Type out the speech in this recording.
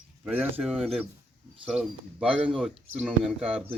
ప్రజాసేవ భాగంగా వస్తున్నాం కనుక అర్థం.